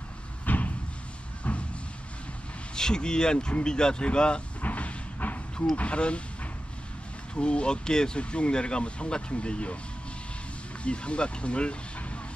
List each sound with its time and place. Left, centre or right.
0.5 s slam: left
2.7 s speech: centre
4.6 s a sound: left
5.8 s speech: left
7.3 s speech: left
10.8 s speech: left